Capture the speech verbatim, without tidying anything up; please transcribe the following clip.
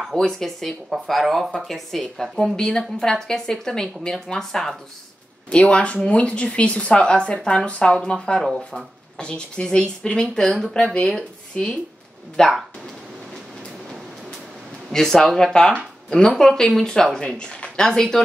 Arroz que é seco com a farofa que é seca. Combina com prato que é seco também, combina com assados. Eu acho muito difícil acertar no sal de uma farofa. A gente precisa ir experimentando pra ver se dá. De sal já tá. Eu não coloquei muito sal, gente. Azeitona.